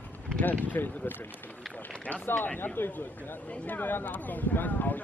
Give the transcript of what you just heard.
你开始确定这个全部断。你要对准，你那个要拉松，不要凹。